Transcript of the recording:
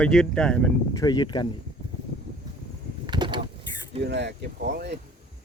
ยึดได้มันช่วยยึดกันอีก ยืนอะไรอะเก็บของเลย